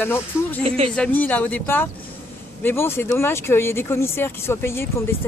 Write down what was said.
Alentours, j'ai vu mes amis là au départ. Mais bon, c'est dommage qu'il y ait des commissaires qui soient payés pour me déstabiliser.